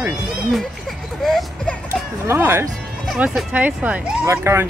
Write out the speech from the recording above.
It's nice. What's it taste like? Blackcurrant.